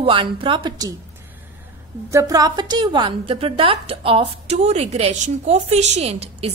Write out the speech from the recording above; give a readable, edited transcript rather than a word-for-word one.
One property. The property 1, the product of two regression coefficient is